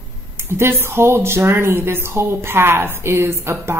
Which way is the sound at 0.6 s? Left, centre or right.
Right.